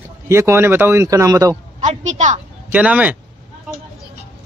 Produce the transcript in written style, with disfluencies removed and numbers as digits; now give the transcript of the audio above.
ये कौन है बताओ, इनका नाम बताओ। अर्पिता। क्या नाम है?